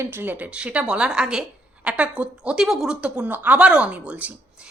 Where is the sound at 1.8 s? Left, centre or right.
Right.